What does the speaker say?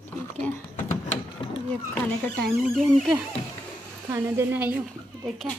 ठीक है, और ये अब खाने का टाइम हो गया, इनके खाना देने आई हूँ। देखें।